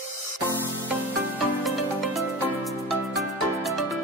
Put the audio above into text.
(no speech)